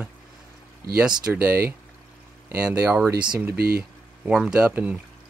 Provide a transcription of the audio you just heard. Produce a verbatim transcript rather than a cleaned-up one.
yesterday, and they already seem to be warmed up and